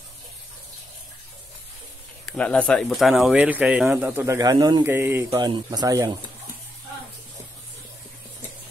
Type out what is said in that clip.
Wala sa ibutan na oil kay ato daghanon kay kuan masayang.